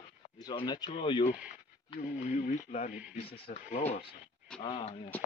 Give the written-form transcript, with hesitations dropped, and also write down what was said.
These are natural, you? We plant it. This is a flower. Ah, yeah.